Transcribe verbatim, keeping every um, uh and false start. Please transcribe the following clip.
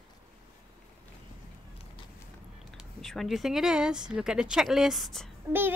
Which one do you think it is? Look at the checklist. B.